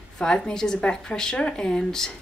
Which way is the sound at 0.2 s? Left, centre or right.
Centre.